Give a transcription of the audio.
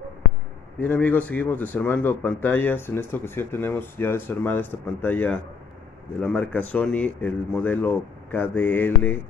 Bien amigos, seguimos desarmando pantallas. En esta ocasión tenemos ya desarmada esta pantalla de la marca Sony, el modelo KDL.